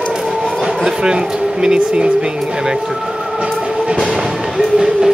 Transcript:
Different mini scenes being enacted.